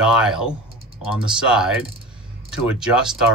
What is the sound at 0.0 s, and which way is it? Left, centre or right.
Speech, centre.